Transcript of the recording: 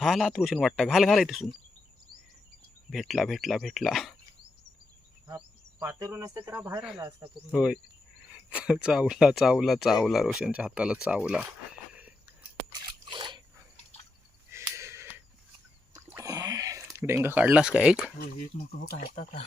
घाल आत रोशन वाटता, घाल घाल तिथून. भेटला भेटला भेटला. हा पातरून असतं तर हा बाहेर आला असता पूर्ण. होय, चावला चावला चावला, रोशनच्या हाताला चावला. डेंगा काढलास का एक? हो, एक मोठं हो काय आता का?